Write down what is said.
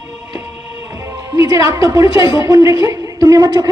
নিজের আত্মপরিচয় গোপন রেখে তুমি আমার চোখে।